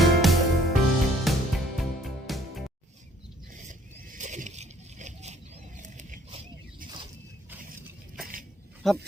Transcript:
ครับ